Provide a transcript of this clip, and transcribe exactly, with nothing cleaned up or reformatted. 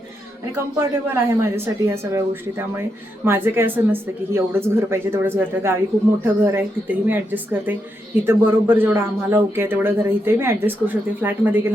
आणि कम्फर्टेबल आहे माझ्यासाठी ह्या सगळ्या गोष्टी. त्यामुळे माझं काही असं नसतं की ही एवढंच घर पाहिजे, तेवढंच घर. तर गावी खूप मोठं घर आहे, तिथेही मी ॲडजस्ट करते. इथं बरोबर जेवढं आम्हाला ओके आहे तेवढं घर आहे, इथेही मी ॲडजस्ट करू शकते. फ्लॅटमध्ये गेलं.